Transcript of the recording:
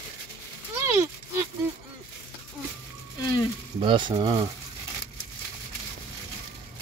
بس، ہاں۔